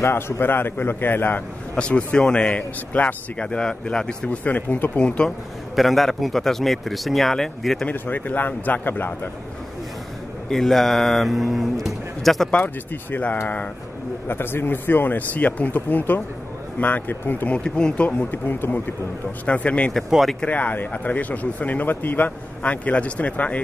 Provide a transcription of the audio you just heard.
Va a superare quello che è la soluzione classica della distribuzione punto punto per andare appunto a trasmettere il segnale direttamente su una rete LAN già cablata. Il Just Power gestisce la trasmissione sia punto punto ma anche punto multipunto, multipunto, multipunto. Sostanzialmente può ricreare attraverso una soluzione innovativa anche la gestione.